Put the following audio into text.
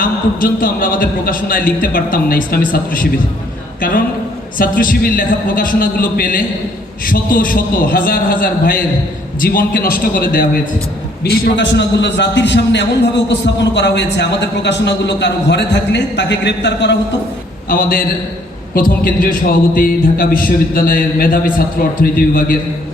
নাম পর্যন্ত আমরা আমাদের প্রকাশনায় লিখতে পারতাম না ইসলামী ছাত্র শিবির, কারণ ছাত্র শিবির লেখা প্রকাশনাগুলো পেলে শত শত হাজার হাজার ভাইয়ের জীবনকে নষ্ট করে দেওয়া হয়েছে। এই প্রকাশনাগুলো জাতির সামনে এমনভাবে উপস্থাপন করা হয়েছে, আমাদের প্রকাশনাগুলো কারো ঘরে থাকলে তাকে গ্রেপ্তার করা হতো। আমাদের প্রথম কেন্দ্রীয় সভাপতি ঢাকা বিশ্ববিদ্যালয়ের মেধাবী ছাত্র অর্থনীতি বিভাগের।